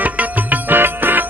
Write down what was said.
(no speech)